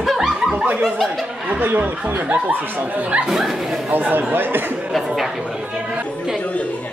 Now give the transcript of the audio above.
Looked like it was like, looked like you were like pulling your nipples or something. I was like, what? That's exactly what I was doing. Okay.